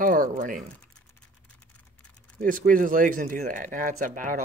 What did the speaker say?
Power running. Just squeeze his legs and do that. That's about